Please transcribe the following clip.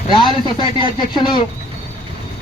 Rally society అధ్యక్షులు.